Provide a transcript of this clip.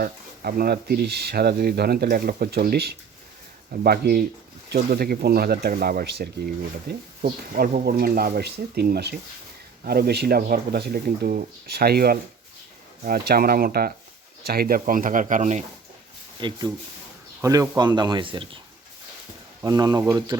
আপনারা 30,000 যদি ধরেন তাহলে 1,40,000, বাকি 14 থেকে 15 হাজার টাকা লাভ আসছে আর কি। এই গরুটাতে খুব অল্প পরিমাণ লাভ আসছে 3 মাসে। আরও বেশি লাভ হওয়ার কথা ছিল, কিন্তু শাহিওয়াল চামড়া মোটা, চাহিদা কম থাকার কারণে একটু হলেও কম দাম হয়েছে আর কি অন্য অন্য গরুর।